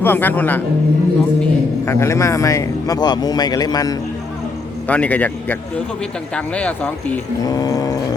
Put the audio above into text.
พร้อมกันพุ่นล่ะ 2 ปี ครับก็เลยมาใหม่มาพ้อหมู่ใหม่ก็เลยมัน ตอนนี้ก็อยาก เจอโควิดจังๆเลยอ่ะ2 ปี โอ้